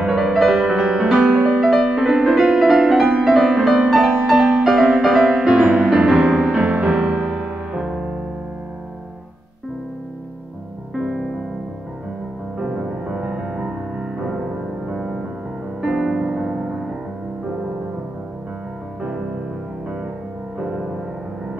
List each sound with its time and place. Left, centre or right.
0.0 s music: centre
6.4 s music: right
6.8 s music: centre
12.5 s music: centre
20.5 s music: centre